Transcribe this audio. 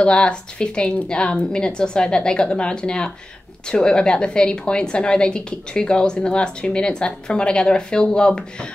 Last 15 minutes or so that they got the margin out to about the 30 points. I know they did kick 2 goals in the last 2 minutes. From what I gather, a Phil lob.